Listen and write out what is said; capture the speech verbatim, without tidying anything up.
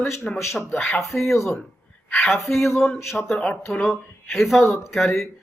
চল্লিশ নম্বর শব্দ হাফিজুন। হাফিজুন শব্দের অর্থ হলো হেফাজতকারী।